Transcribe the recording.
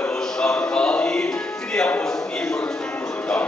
Шархали, крепость Днепр.